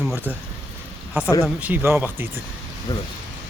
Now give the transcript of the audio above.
Burada. Hasan da şey bana baktıydı. Evet.